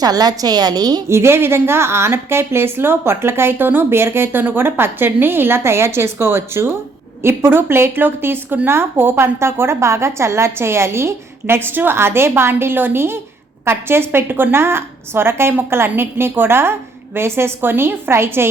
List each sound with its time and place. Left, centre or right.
0.0 s a woman's voice: right
1.0 s a woman's voice: right